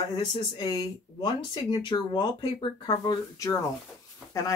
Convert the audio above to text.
This is a one signature wallpaper cover journal. And I